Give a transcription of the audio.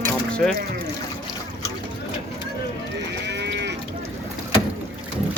5.